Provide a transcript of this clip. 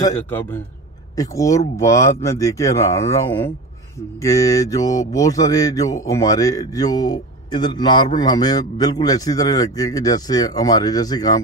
कब है। एक और बात मैं देख के हैरान रहा हूँ कि जो बहुत सारे जो हमारे जो इधर नॉर्मल हमें बिल्कुल ऐसी तरह लगती है कि जैसे हमारे जैसे काम।